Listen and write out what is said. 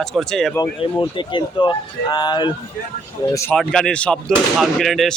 করছে এবং এই মুহূর্তে কিন্তু শর্ট গানের শব্দ, সাউন্ড গ্রেনেডের।